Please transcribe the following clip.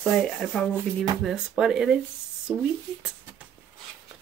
But I probably won't be needing this, but it is sweet.